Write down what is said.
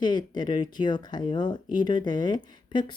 때를 기억하여 이르되.